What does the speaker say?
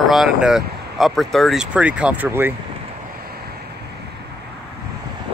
Run in the upper 30s pretty comfortably.